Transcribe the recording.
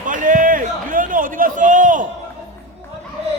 빨리! 유현우 어디 갔어?